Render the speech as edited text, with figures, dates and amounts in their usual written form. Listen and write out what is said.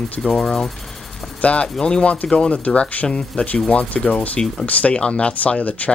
To go around like that. You only want to go in the direction that you want to go, so you stay on that side of the track.